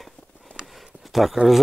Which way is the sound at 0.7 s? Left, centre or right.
Centre.